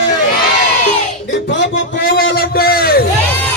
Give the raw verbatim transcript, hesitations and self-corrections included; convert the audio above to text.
నీ పాపం పోవాలంటే.